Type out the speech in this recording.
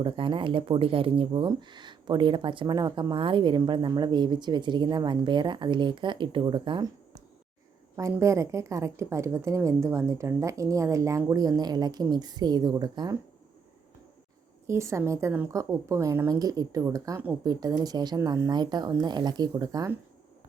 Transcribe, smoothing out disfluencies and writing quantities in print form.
കൊടുക്കാൻ, അല്ലെ പൊടി കരിഞ്ഞു പോകും. പൊടിയുടെ പച്ചമണമൊക്കെ മാറി വരുമ്പോൾ നമ്മൾ വേവിച്ച് വെച്ചിരിക്കുന്ന വൻപയർ അതിലേക്ക് ഇട്ട് കൊടുക്കാം. വൻപയറൊക്കെ കറക്റ്റ് പരുവത്തിന് വെന്ത് വന്നിട്ടുണ്ട്. ഇനി അതെല്ലാം കൂടി ഒന്ന് ഇളക്കി മിക്സ് ചെയ്ത് കൊടുക്കാം. ഈ സമയത്ത് നമുക്ക് ഉപ്പ് വേണമെങ്കിൽ ഇട്ട് കൊടുക്കാം. ഉപ്പിട്ടതിന് ശേഷം നന്നായിട്ട് ഒന്ന് ഇളക്കി കൊടുക്കാം.